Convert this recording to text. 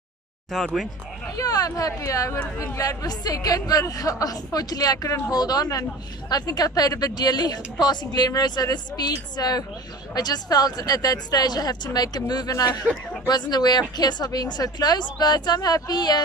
How it went? Yeah, I'm happy. I would have been glad with second, but unfortunately I couldn't hold on, and I think I paid a bit dearly passing Glenrose at a speed, so I just felt at that stage I have to make a move, and I wasn't aware of Kesa being so close, but I'm happy.